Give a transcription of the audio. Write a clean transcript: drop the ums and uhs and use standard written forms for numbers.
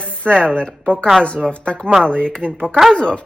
Селер показував так мало, як він показував.